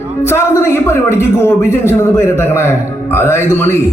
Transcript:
Sir, എന്തിനാ ഈ പരിപാടിക്ക് ഗോപി ജംഗ്ഷൻ എന്ന് പേരിട്ടേക്കണേ? അതായത് മണി,